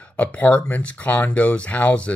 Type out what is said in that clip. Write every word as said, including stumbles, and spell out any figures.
Apartments, condos, houses.